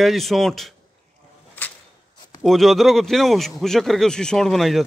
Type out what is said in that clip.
है जी सौंठ, वो जो अदरक होती है ना, वो खुशक करके उसकी सौंठ बनाई जाती।